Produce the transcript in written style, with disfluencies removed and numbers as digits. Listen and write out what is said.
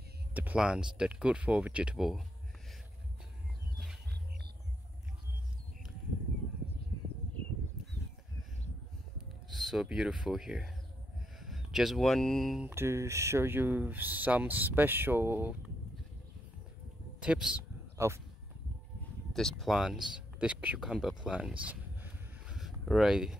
The plants that good for vegetable. So beautiful here. Just want to show you some special tips of these plants, these cucumber plants. Right.